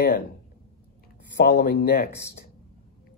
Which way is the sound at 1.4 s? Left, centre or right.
Left.